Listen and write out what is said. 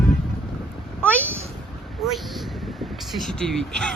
CCTV.